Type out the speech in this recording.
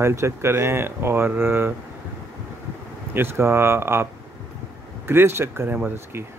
Check करें और इसका आप ग्रेस चेक करें बस इसकी।